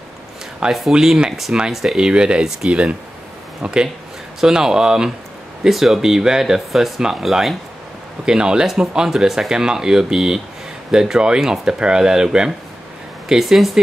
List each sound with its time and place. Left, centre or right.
0.7 s speech: centre